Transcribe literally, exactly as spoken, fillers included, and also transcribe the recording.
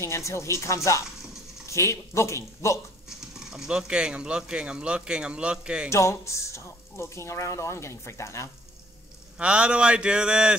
Until he comes up. Keep looking. Look. I'm looking, I'm looking, I'm looking, I'm looking. Don't stop looking around. Oh, I'm getting freaked out now. How do I do this?